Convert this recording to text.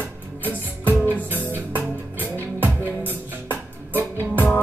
This girl's an open page. Bookmark.